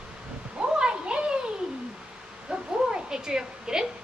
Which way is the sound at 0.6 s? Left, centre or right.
Centre.